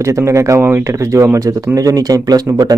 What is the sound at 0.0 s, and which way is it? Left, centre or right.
Speech, right.